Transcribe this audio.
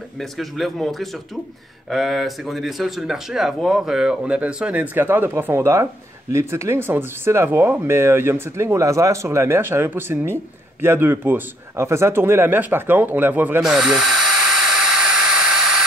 Mais ce que je voulais vous montrer surtout, c'est qu'on est les seuls sur le marché à avoir, on appelle ça un indicateur de profondeur. Les petites lignes sont difficiles à voir, mais il y a une petite ligne au laser sur la mèche à 1,5 pouce puis à 2 pouces. En faisant tourner la mèche, par contre, on la voit vraiment bien.